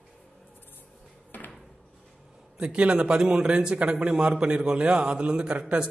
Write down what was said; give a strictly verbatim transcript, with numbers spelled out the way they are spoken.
இப்போ கீழே அந்த பதிமூன்று இன்ச்சு கணக்கு பண்ணி மார்க் பண்ணியிருக்கோம் இல்லையா, அதுலேருந்து கரெக்டாக.